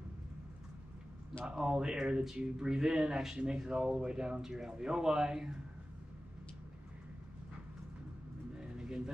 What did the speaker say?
Not all the air that you breathe in actually makes it all the way down to your alveoli. And again,